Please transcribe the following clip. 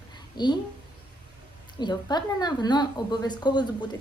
І я впевнена, воно обов'язково збудеться.